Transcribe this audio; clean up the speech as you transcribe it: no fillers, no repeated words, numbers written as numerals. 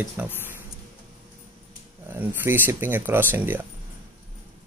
Now, and free shipping across India.